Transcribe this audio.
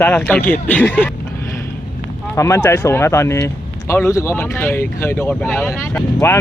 อังกฤษ ความมั่นใจสูงนะตอนนี้ เพราะรู้สึกว่ามันเคยโดนมาแล้วไง One.